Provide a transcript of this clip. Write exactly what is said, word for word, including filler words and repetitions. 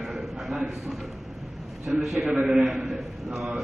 అట్లా ఇస్తుంటారు. చంద్రశేఖర్ దగ్గర అంటే.